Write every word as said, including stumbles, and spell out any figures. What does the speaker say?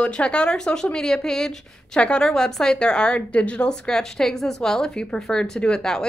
Check out our social media page, check out our website. There are digital scratch tags as well if you prefer to do it that way.